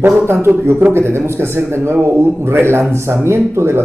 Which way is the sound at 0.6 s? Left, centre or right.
Right.